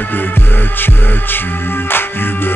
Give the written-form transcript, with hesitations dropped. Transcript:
To get you. You better.